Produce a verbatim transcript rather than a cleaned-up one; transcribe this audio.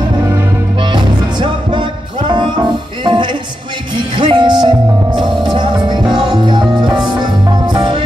It's a tough background, it ain't squeaky clean shit. Sometimes we all got to slip.